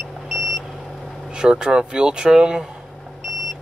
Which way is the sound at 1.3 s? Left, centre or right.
Right.